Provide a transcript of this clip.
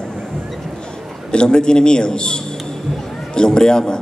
El hombre tiene miedos, el hombre ama.